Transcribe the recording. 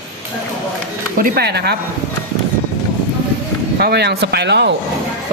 ข้อที่ 8 นะครับ เข้าไปยัง spiral.